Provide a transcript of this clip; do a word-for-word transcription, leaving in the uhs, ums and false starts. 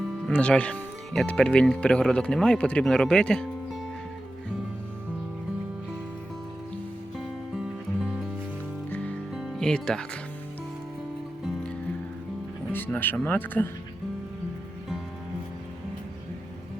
На жаль, я тепер вільних перегородок не маю, потрібно робити. І так. Ось наша матка.